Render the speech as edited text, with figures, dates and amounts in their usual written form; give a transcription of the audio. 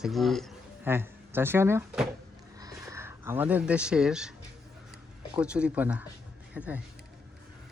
কি? হ্যাঁ, 잠시만요। আমাদের দেশের কচুরিপানা দেখা যায়।